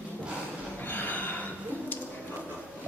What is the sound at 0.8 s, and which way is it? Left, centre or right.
Snort, left.